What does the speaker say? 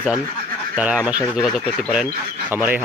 চান তারা আমার সাথে যোগাযোগ করতে পারেন। আমার এই।